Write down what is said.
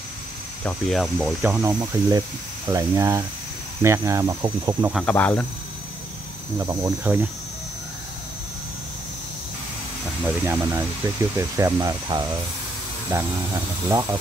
ចុះពីអំបូលចុះនោះមកឃើញលេបកន្លែងនាងមកខុកខុកនៅខាងក្បាលហ្នឹងlàបងប្អូនឃើញណាមើលកញ្ញាមិនពេលtrướcគេxem thợ đang lót ở.